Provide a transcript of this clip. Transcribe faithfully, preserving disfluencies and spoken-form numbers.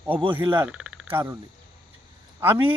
অবহেলার কারণে। আমি।